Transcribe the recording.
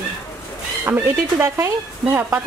আমি এটা একটু দেখাই ভাইয়া।